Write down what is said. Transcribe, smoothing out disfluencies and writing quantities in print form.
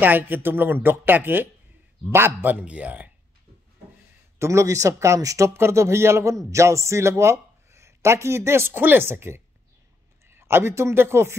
है कि तुम लोगन डॉक्टर के बाप बन गया है। तुम लोग ये सब काम स्टॉप कर दो भैया लोगन, जाओ सुई लगवाओ ताकि ये देश खुले सके। अभी तुम देखो।